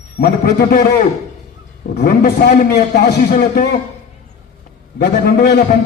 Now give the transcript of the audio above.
మన ప్రొద్దుటూరు 2 సార్లు మీ యొక్క ఆశీస్సులతో గత 2019.